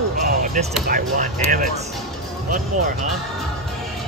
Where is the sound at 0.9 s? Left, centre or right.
Right.